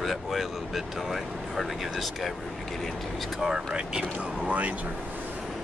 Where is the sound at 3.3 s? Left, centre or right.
Centre.